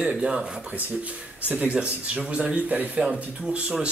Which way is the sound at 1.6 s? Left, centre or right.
Right.